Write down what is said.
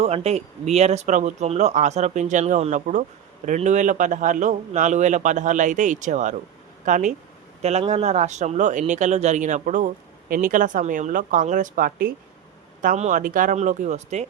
అంటే బీఆర్ఎస్ ప్రభుత్వంలో ఆసరా పింఛన్గా ఉన్నప్పుడు 2016లో 4016 అయితే ఇచ్చేవారు. కానీ తెలంగాణ రాష్ట్రంలో ఎన్నికలు జరిగినప్పుడు ఎన్నికల సమయంలో కాంగ్రెస్ పార్టీ తాము అధికారంలోకి వస్తే.